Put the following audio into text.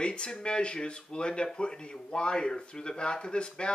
Weights and Measures will end up putting a wire through the back of this